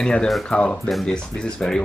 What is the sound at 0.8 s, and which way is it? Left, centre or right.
Speech, centre.